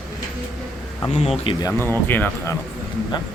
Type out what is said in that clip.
അന്ന് നോക്കിയില്ലേ? അന്ന് നോക്കി അതിനകത്ത് കാണും. പിന്നെ.